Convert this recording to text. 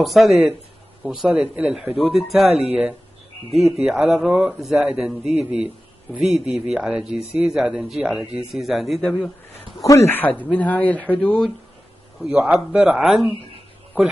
وصلت إلى الحدود التالية: dP على ال rho زائدا dV V dV على gC زائدا G على gC زائدا dW. كل حد من هاي الحدود يعبر عن.